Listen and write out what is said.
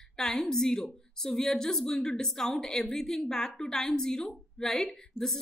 Time 0. So we are just going to discount everything back to time 0, right? This is